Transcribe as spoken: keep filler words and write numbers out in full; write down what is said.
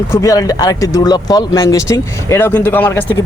খুবই আরেকটি দুর্লভ ফল ম্যাঙ্গোস্টিন, এটাও কিন্তু আমার কাছ থেকে।